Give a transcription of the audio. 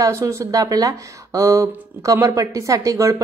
असून सुद्धा आपल्याला कमरपट्टीसाठी.